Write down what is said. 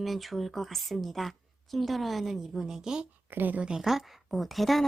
좋을 것 같습니다. 힘들어하는 이분에게 그래도 내가 뭐 대단한